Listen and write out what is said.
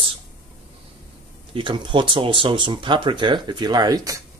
You can put also some paprika if you like.